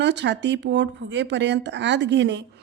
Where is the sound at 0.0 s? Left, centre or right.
Right.